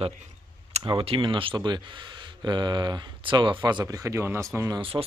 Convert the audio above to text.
А вот именно чтобы целая фаза приходила на основной насос.